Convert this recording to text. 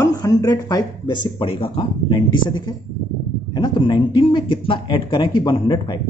105 वैसे पड़ेगा कहाँ, 90 से अधिक है, है ना, तो 19 में कितना ऐड करें कि 105।